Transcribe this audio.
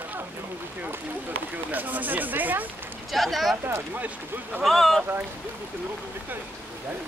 Дівчата! Понимаешь, художники народ увлекающий.